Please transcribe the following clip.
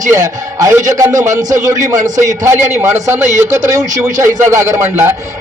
आहे. आयोजकांना माणसं जोडली, माणसं इथं आली आणि माणसांना एकत्र येऊन शिवशाहीचा जागर मांडला.